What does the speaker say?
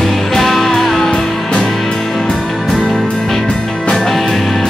Out.